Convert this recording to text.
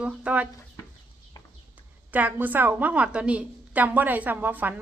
แต่ว่า จากมื้อเช้ามาฮอดตอนนี้จำบ่ได้ซ้ำว่าฝัน